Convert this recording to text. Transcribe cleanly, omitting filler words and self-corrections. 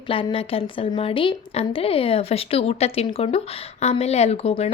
ಪ್ಲ್ಯಾನ್ನ cancel ಮಾಡಿ, ಅಂದರೆ first ಊಟ ತಿಂದ್ಕೊಂಡು ಆಮೇಲೆ ಅಲ್ಲಿಗೆ ಹೋಗೋಣ.